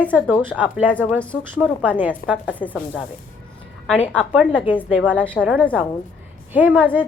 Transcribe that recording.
दोष आपल्याजवळ सूक्ष्म रूपाने असतात असे समजावे आणि आपण लगेच देवाला शरण जाऊन हे माझे.